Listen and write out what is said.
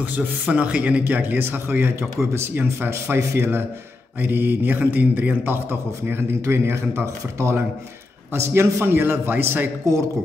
So vinnige enetjie, ek lees gou-gou hier uit Jakobus 1 vers 5 vir julle uit die 1983 of 1992 vertaling. As een van julle wysheid kort kom,